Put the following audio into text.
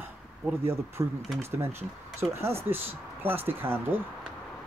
What are the other prudent things to mention? So it has this plastic handle.